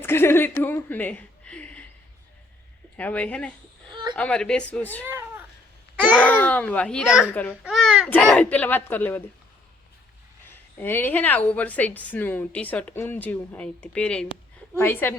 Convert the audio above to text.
કરી લીધું ને હવે હે ને અમારે બેસવું છે જમવા, હીરામણ કરવા. જરા પેલા વાત કરી લેવા દે. એની હે ને આ ઓવરસાઇઝનું ટી શર્ટ ઊન જેવું આ રીતે પહેરાવ્યું ભાઈ સાહેબ.